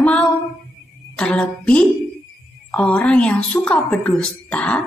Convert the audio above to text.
Mau. Terlebih orang yang suka berdusta.